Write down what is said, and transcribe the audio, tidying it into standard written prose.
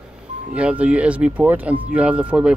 You have the USB port and you have the 4x4.